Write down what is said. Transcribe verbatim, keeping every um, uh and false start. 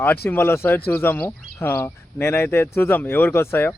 Heart symbol వస్తాయో చూద్దాము. ఆ, నేనైతే చూద్దాం ఎవరికి వస్తాయో.